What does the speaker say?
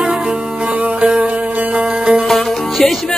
Çeşme.